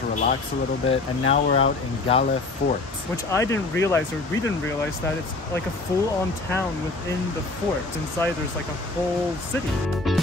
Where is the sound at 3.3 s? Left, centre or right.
Centre.